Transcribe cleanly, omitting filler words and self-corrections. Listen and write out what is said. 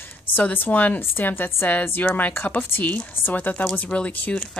So this one stamp that says, "You're my cup of tea." So I thought that was really cute. If